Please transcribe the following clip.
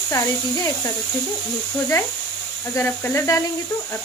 सारी चीज़ें एक साथ अच्छे से मिक्स हो जाए। अगर आप कलर डालेंगे तो आप